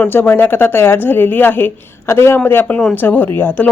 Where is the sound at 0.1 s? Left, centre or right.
Left.